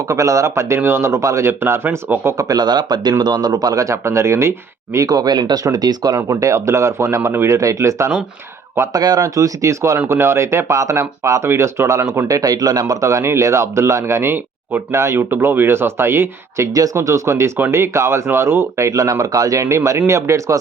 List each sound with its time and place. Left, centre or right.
0.1 s speech: right
2.4 s speech: right
4.9 s speech: right
5.6 s speech: right
6.2 s speech: right
8.9 s speech: right
9.2 s speech: right
12.4 s speech: right
16.7 s speech: right